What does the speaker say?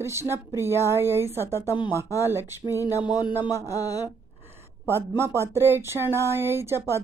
కృష్ణప్రియాయై సతతం మహాలక్ష్మీ నమో నమః. పద్మపత్రేక్షణాయై చ.